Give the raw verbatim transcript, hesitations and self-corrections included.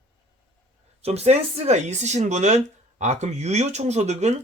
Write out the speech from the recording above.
좀 센스가 있으신 분은 아, 그럼 유효 총소득은